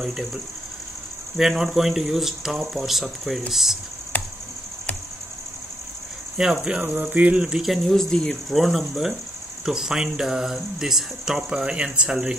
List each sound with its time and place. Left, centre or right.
0.0 s speech: centre
4.1 s a sound: left
6.3 s speech: centre
7.4 s speech: centre
8.0 s speech: centre
8.5 s speech: centre